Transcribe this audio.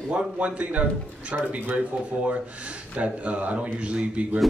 One thing that I try to be grateful for that I don't usually be grateful.